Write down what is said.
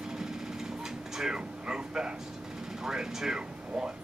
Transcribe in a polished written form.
2, move fast. Grid 2, 1.